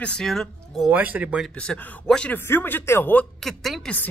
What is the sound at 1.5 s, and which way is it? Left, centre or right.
Speech, centre.